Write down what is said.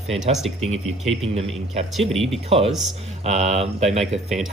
Fantastic thing if you're keeping them in captivity, because they make a fantastic